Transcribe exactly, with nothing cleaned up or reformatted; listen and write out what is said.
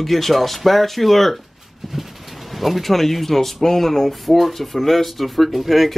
Get y'all spatula. Don't be trying to use no spoon or no fork to finesse the freaking pancake.